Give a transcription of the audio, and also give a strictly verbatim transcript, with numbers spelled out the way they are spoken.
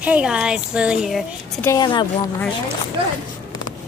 Hey guys, Lily here. Today I'm at Walmart.